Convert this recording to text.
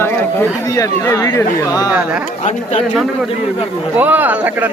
ఇదే వీడియో. పో అక్కడ.